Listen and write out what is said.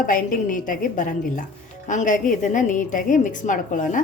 Binding ನೀಟಾಗಿ ಬರೋಂಗಿಲ್ಲ. ಹಾಗಾಗಿ ಇದನ್ನು ನೀಟಾಗಿ ಮಿಕ್ಸ್ ಮಾಡ್ಕೊಳ್ಳೋಣ.